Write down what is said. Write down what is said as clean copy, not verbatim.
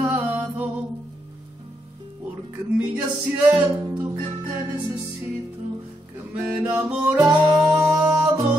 Porque en mí ya siento que te necesito, que me he enamorado.